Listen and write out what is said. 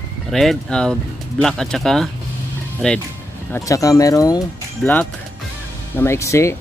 Red, black at saka red. At saka merong black na maiksi.